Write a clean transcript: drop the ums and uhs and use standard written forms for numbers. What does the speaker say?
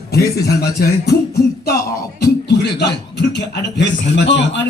베이스 잘 맞춰. 쿵쿵 떠 쿵쿵 떠 그래, 그래. 그렇게 알았. 베이스 잘 맞춰. 알았.